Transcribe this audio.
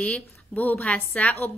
ବହୁ ଭାଷା ଓ।